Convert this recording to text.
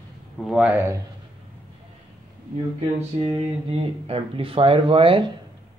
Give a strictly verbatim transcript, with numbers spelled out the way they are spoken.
Wire. You can see the amplifier wire.